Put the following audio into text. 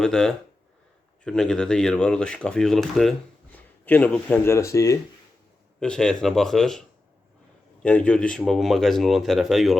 Də gör nə qədər də yer var. O da şkafı yığılıbdır. Yenə bu pəncərəsi öz həyətinə baxır. Yəni gördüyünüz kimi bu mağazin olan tərəfə yola.